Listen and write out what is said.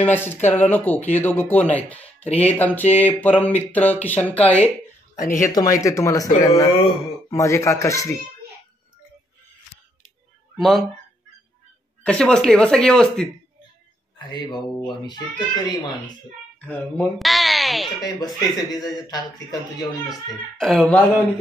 Message करायला नको की हे दोघं कोण आहेत. तर हे आहेत आमचे परम मित्र किशन काळे आणि हे तर माहिती आहे तुम्हाला सगळ्यांना, माझे काकाश्री. मग कसे बसले? बसा की व्यवस्थित. अरे भाऊ, आम्ही शेतकरी माणसं. मग आमचं काही बसायचं बिसायचं ठाक ठिकाण तुझ्या नसते. माझा.